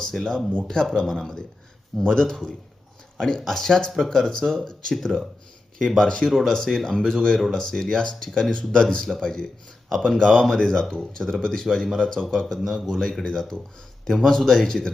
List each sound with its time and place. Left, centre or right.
0.0 s speech: centre
12.5 s a man's voice: centre
12.9 s speech: centre